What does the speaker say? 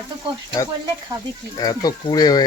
এত কষ্ট করলে খাবে কি? এত কুড়ে হয়ে।